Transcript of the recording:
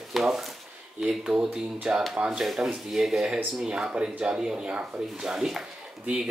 तो आप 1 2 3 4 5 आइटम्स दिए गए हैं इसमें। यहाँ पर एक जाली और यहाँ पर एक जाली दी।